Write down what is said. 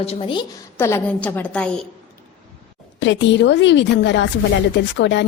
మరి తొలగించబడతాయి. ప్రతిరోజు ఈ విధంగా రాశి ఫలాలు తెలుసుకోవడానికి.